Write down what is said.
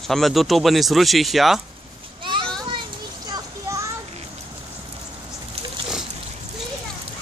Schau mal, dort oben ist rutschig, ja?